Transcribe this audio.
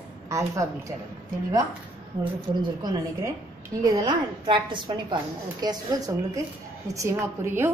Alpha beta level. தெளிவாக உங்களுக்கு புரிஞ்சிருக்கும்னு நினைக்கிறேன். நீங்கள் இதெல்லாம் ப்ராக்டிஸ் பண்ணி பாருங்கள். ஓகே ஸ்டூடெண்ட்ஸ், உங்களுக்கு நிச்சயமாக புரியும்.